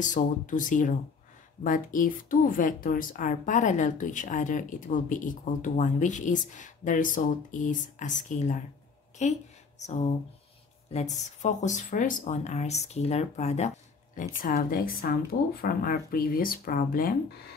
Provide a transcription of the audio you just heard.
Result to 0. But if two vectors are parallel to each other, it will be equal to 1, which is the result is a scalar. Okay, so let's focus first on our scalar product. Let's have the example from our previous problem.